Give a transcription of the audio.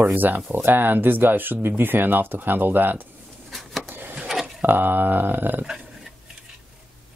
For example. And this guy should be beefy enough to handle that.